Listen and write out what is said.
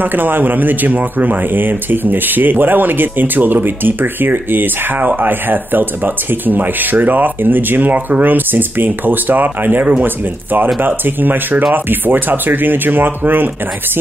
Not gonna lie, when I'm in the gym locker room, I am taking a shit. What I want to get into a little bit deeper here is how I have felt about taking my shirt off in the gym locker room since being post-op. I never once even thought about taking my shirt off before top surgery in the gym locker room, and I've seen